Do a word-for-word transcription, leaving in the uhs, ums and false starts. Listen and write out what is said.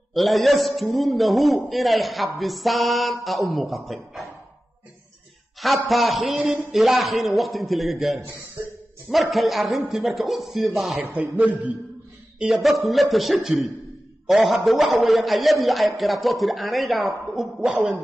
Layasjununnahu inay xabisaan a u muuqatay, xataa xiinin ilaa xiinin, waqti intii laga gaaray. Markay arrintii marka u sii daahirtay meligii iyo dadku la tashan jiray oo hadda waxa weeyaan ayadii ay qirato tiri anigaa waxa weeyaan.